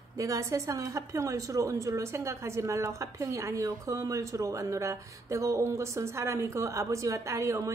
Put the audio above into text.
내가 세상에 화평을 주러 온 줄로 생각하지 말라. 화평이 아니요 검을 주러 왔노라. 내가 온 것은 사람이 그 아버지와 딸이 어머니.